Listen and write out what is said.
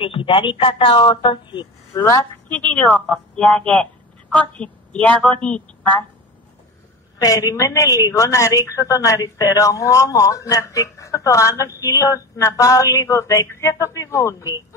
左肩を落とし、上唇を持ち上げ、少し右顎に行きます。 Περίμενε λίγο να ρίξω τον αριστερό μου ώμο, να σήκωσω το άνω χείλος, να πάω λίγο δεξιά το πηγούνι.